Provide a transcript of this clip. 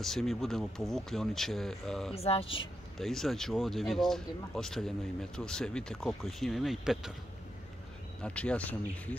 Se mi budemo povukli, oni će izaći. Da izađu ovde, vidite, ostavljeno im je tu sve, vidite koliko ih ima, ima i petoro. Znači ja sam ih